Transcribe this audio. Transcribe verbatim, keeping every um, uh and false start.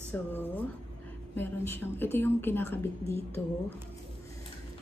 So, meron siyang, ito yung kinakabit dito.